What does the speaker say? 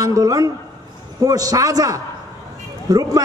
आन्दोलनको साझा रूपमा।